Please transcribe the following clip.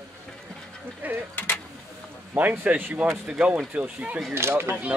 Mine says she wants to go until she figures out there's no.